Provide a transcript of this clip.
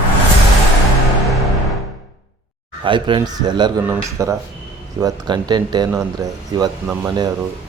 Hi friends, ಎಲ್ಲರಿಗೂ ನಮಸ್ಕಾರ. ಇವತ್ತು ಕಂಟೆಂಟ್ ಏನು ಅಂದರೆ, ಇವತ್ತು ನಮ್ಮ ಮನೆಯವರು.